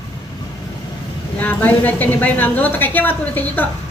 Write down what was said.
એટલે આ બાયુના અત્યારની બાયુના આમ જોવો તો કઈ કહેવાતું નથી. ઈ તો.